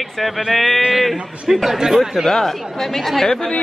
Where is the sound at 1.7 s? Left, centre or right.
Centre.